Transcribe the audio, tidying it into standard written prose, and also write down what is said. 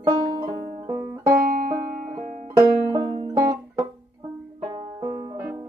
(no speech)